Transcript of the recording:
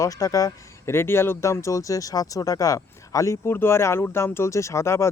10 টাকা, রেডি আলুর দাম চলছে 700 টাকা। আলিপুরদুয়ারে আলুর দাম চলছে সাদা বা